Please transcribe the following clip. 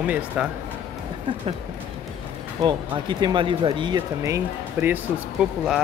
Mês, tá? Bom, aqui tem uma livraria também, preços populares.